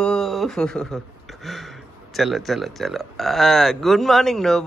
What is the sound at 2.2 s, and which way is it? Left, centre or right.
Speech, centre.